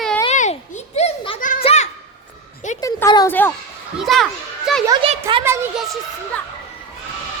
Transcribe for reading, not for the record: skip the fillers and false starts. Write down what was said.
2등 나다. 자, 1등 따라오세요. 자, 여기 가만히 계시습니다.